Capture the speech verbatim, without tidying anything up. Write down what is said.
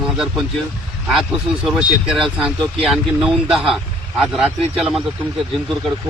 हजार पंचवीस. आजपासून सर्व शेतकऱ्याला सांगतो की आणखी नऊ दहा आज रात्रीच्याला मात्र तुमच्या जिंतूरकडे खूप.